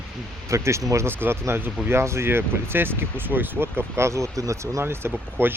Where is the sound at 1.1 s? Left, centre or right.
Right.